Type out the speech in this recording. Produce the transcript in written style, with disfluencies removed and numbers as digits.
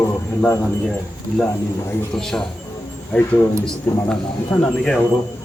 ಎಲ್ಲ ನನಗೆ ಇಲ್ಲ, ನೀನು 50 ವರ್ಷ ಆಯಿತು, ಈ ಸತಿ ಮಾಡೋಣ ಅಂತ ನನಗೆ ಅವರು.